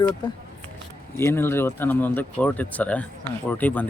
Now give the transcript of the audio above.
ಇವತ್ತು? ಏನಿಲ್ಲ ರೀ, ಇವತ್ತು ನಮ್ಮದೊಂದು ಕೋರ್ಟ್ ಇತ್ತು ಸರ್, ಕೋರ್ಟಿಗೆ ಬಂದು.